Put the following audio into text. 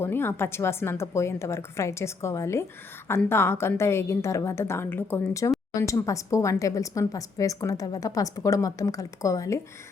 ఆ పచ్చివాసన అంతా పోయేంత వరకు ఫ్రై చేసుకోవాలి. అంతా ఆకంతా వేగిన తర్వాత దాంట్లో కొంచెం కొంచెం పసుపు, 1 టేబుల్ స్పూన్ పసుపు వేసుకున్న తర్వాత పసుపు కూడా మొత్తం కలుపుకోవాలి.